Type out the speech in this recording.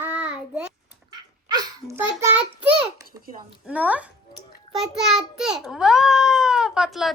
Patate. No? Patate. Wow, patla.